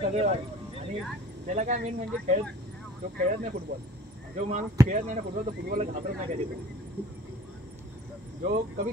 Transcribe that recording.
सगळं. आणि त्याला काय मेन म्हणजे तो खेळत नाही फुटबॉल. जो माणूस खेळत नाही ना फुटबॉल, तो फुटबॉलला घाबरत नाही कधी पण. जो कभी.